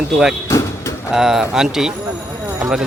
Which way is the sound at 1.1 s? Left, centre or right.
Centre.